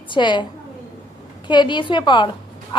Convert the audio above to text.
দিচ্ছে, খেয়ে দিয়ে শুয়ে পড়।